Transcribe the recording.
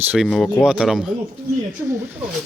Своїм евакуатором. Ні, чому ви?